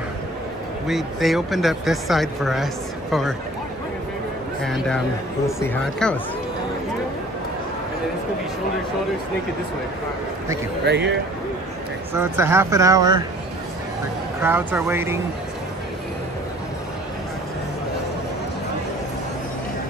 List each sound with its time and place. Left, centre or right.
0.8 s speech: centre
4.6 s speech: centre
10.9 s speech: right
12.1 s speech: centre
14.4 s speech: centre